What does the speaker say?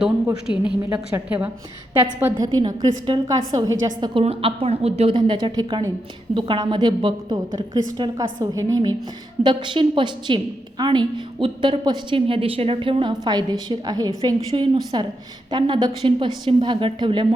दोन गोष्टी नेहमी लक्षात ठेवा. त्याच पद्धतीनं क्रिस्टल कासव हे जास्त करून आपण उद्योगधंद्याच्या ठिकाणी दुकानामध्ये बघतो, तर क्रिस्टल कासव हे नेहमी दक्षिण पश्चिम आणि उत्तर पश्चिम ह्या दिशेला ठेवणं फायदेशीर आहे. फेंगशुईनुसार त्यांना दक्षिण पश्चिम भागात ठेवल्यामुळे.